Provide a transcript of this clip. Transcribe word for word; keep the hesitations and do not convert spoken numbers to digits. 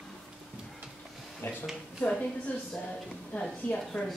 Next one. So I think this is the uh, tee up for